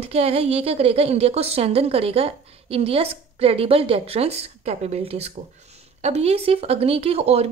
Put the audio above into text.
क्या है, ये क्या करेगा, इंडिया को स्ट्रेंथन करेगा India credible deterrence capabilities को। अब ये सिर्फ अग्नि के और